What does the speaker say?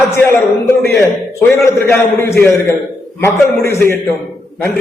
ஆட்சியாளர் உங்களுடைய சுயநலத்திற்காக முடிவு செய்யாதீர்கள், மக்கள் முடிவு செய்யட்டும். நன்றி.